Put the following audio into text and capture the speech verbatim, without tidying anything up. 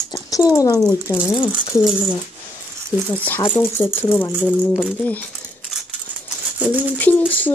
짝퉁으로 나온 거 있잖아요. 그걸로 막 그거 사 종 세트로 만드는 건데, 여기는 피닉스.